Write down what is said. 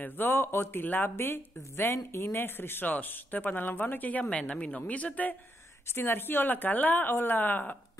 Εδώ ότι λάμπει δεν είναι χρυσός. Το επαναλαμβάνω και για μένα, μην νομίζετε. Στην αρχή όλα καλά, όλα.